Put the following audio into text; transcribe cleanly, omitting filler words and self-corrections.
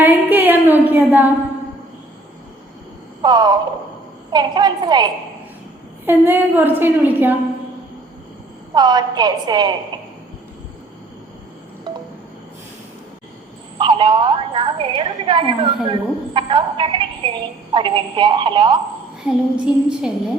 Prank ചെയ്യാൻ നോക്കിയതാ. ഓ, എനിക്ക് മനസ്സിലായി. എന്നാ ഞാൻ കുറച്ച് കഴിഞ്ഞ് വിളിക്കാം. ഓക്കെ, ശരി. ഹലോ, ഞാൻ വേറൊരു കാര്യം. ഹലോ. ഹലോ, കേൾക്കണില്ലേ? ഒരു minute. Hello. Hello, ജിൻഷല്ലേ?